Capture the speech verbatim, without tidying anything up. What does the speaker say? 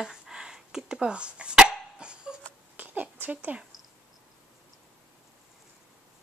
Get the ball. Get it. It's right there.